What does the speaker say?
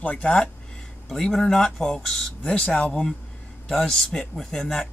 Like that. Believe it or not, folks, this album does fit within that.